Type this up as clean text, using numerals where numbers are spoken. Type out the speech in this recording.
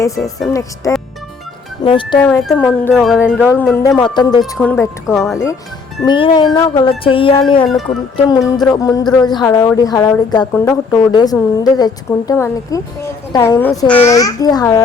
వేసేస్తాం. Next time అయితే ముందు ఒక 2 రోజుల ముందే మొత్తం తెచ్చుకొని పెట్టుకోవాలి. మీరైనా ఒకవేళ చెయ్యాలి అనుకుంటే ముందు రోజు హడావుడి హడావుడి కాకుండా ఒక 2 డేస్ ముందే తెచ్చుకుంటే మనకి టైం సేవ్ అయిద్ది.